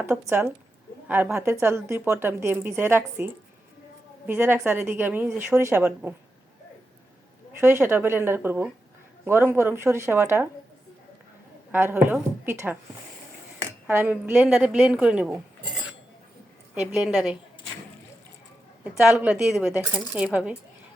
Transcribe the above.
আতপ চাল আর ভাতের চাল দুই পট আমি দিয়ে ভিজায় রাখছি। আর এদিকে আমি যে সরিষা বাটবো, সরিষাটা ব্লেন্ডার করব। গরম গরম সরিষা বাটা আর হলো পিঠা। আর আমি ব্লেন্ডারে ব্লেন্ড করে নেব। এই ব্লেন্ডারে চালগুলো দিয়ে দেবো, দেখেন এইভাবে।